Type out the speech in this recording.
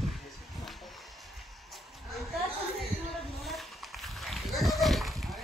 ಎಂತ ಚಂದ ಐತ್ ನೋಡೋದ್ ನೋಡಕ್.